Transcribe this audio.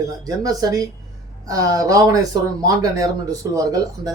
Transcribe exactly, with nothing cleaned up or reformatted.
ஜென்ம சனி ராவணேஸ்வரன் மாண்ட நேரம் என்று சொல்வார்கள். அந்த.